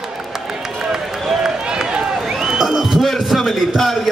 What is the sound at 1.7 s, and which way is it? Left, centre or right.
Run, centre.